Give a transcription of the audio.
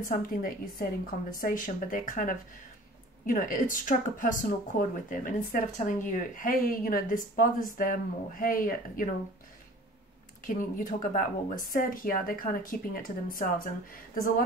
Something that you said in conversation, but they're kind of, you know, it struck a personal chord with them. And instead of telling you, hey, you know, this bothers them, or hey, you know, can you talk about what was said here? They're kind of keeping it to themselves. And there's a lot